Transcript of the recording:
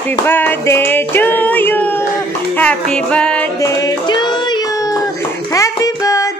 Happy birthday to you, happy birthday to you, happy birthday.